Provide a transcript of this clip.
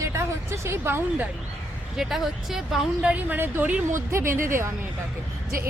যেটা হচ্ছে সেই বাউন্ডারি, যেটা হচ্ছে বাউন্ডারি মানে দড়ির মধ্যে বেঁধে দেওয়া মেয়েটাকে, যে।